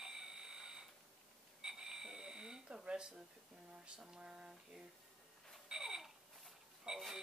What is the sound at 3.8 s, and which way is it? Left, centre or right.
Speech, centre.